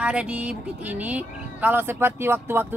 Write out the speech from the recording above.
Ada di bukit ini, kalau seperti waktu-waktu.